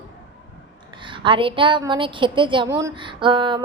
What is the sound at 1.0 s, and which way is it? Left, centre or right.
A woman's voice, centre.